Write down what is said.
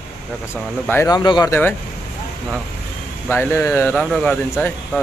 टक्कसँगले भाइ राम्रो गरिदियो है, भाइले राम्रो गरिदिन्छ है।